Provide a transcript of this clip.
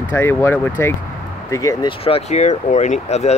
Tell you what it would take to get in this truck here or any of the